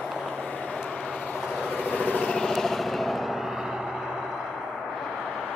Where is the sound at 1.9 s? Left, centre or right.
Left.